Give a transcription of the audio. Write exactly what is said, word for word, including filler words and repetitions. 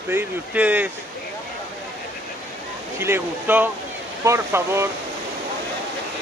Pedir de ustedes, si les gustó, por favor.